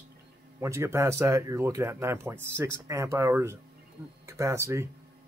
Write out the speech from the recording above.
Once you get past that, you're looking at 9.6 amp hours capacity.